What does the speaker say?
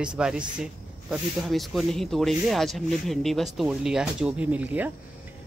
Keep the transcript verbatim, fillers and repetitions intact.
इस बारिश से। तो अभी तो हम इसको नहीं तोड़ेंगे, आज हमने भिंडी बस तोड़ लिया है जो भी मिल गया।